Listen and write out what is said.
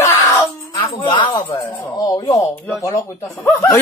Aku jawab. Oh iya, ya bolok tas. Oh.